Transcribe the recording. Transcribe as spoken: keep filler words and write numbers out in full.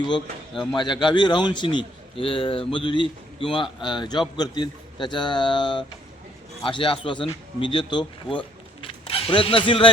युवक अ, माझ्या गावी राहून शिनी अ, मजुरी किंवा जॉब करतील, त्याच्या असे आश्वासन मी देतो व प्रयत्नशील राहील.